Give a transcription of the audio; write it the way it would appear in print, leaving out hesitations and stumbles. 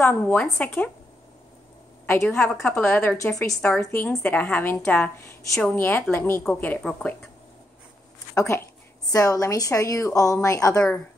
On one second. I do have a couple of other Jeffree Star things that I haven't shown yet. Let me go get it real quick. Okay, so let me show you all my other